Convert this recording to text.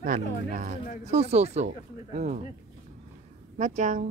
なんだ。そうそうそう。うん。まちゃん。